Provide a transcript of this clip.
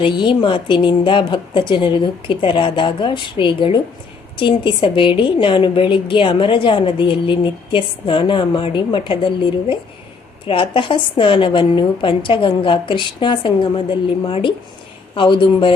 ಈ ಮಾತಿನಿಂದ ಭಕ್ತಜನರು ದುಃಖಿತರಾದಾಗ ಶ್ರೀಗಳು, ಚಿಂತಿಸಬೇಡಿ, ನಾನು ಬೆಳಿಗ್ಗೆ ಅಮರಜಾ ನದಿಯಲ್ಲಿ ನಿತ್ಯ ಸ್ನಾನ ಮಾಡಿ ಮಠದಲ್ಲಿರುವೆ. ಪ್ರಾತಃ ಸ್ನಾನವನ್ನು ಪಂಚಗಂಗಾ ಕೃಷ್ಣಾ ಸಂಗಮದಲ್ಲಿ ಮಾಡಿ ಔದುಂಬರ.